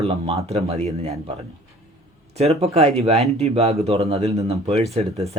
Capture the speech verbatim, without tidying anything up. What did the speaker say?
വെള്ളം മാത്രം മതിയെന്ന് ഞാൻ പറഞ്ഞു. ചെറുപ്പക്കാരി വാനിറ്റി ബാഗ് തുറന്ന് അതിൽ നിന്നും പേഴ്സ് എടുത്ത്.